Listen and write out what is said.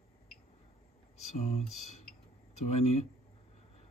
So it's 20.